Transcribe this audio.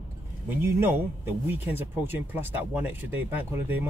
When you know the weekend's approaching, plus that one extra day bank holiday.